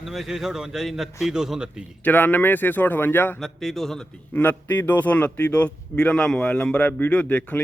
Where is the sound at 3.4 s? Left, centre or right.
Centre.